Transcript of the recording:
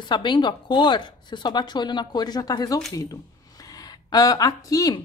Sabendo a cor, você só bate o olho na cor e já tá resolvido. Aqui,